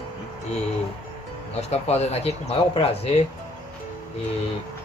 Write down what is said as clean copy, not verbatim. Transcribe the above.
E nós estamos fazendo aqui com o maior prazer. E